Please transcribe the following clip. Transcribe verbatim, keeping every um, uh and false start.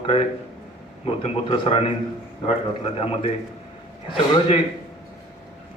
काय गौतमपुत्र सरांनी घाट घातला, त्यामध्ये हे सगळं जे.